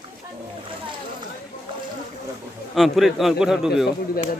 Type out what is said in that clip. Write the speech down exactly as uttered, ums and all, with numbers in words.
अँ पुरै गोठा डुब्यो।